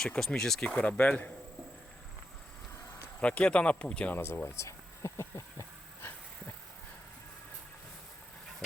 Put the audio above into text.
Космічний корабель. Ракета на Путіна називається.